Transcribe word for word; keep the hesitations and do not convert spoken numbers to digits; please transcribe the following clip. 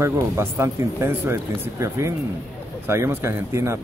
Juego bastante intenso de principio a fin. Sabíamos que Argentina